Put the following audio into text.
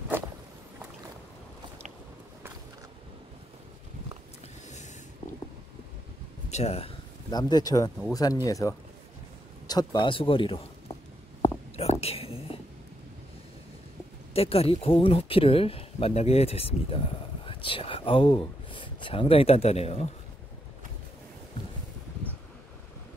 자, 남대천 오산리에서 첫 마수거리로 이렇게 때깔이 고운 호피를 만나게 됐습니다. 자, 아우, 상당히 단단해요.